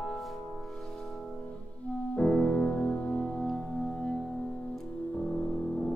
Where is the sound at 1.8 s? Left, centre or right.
Left.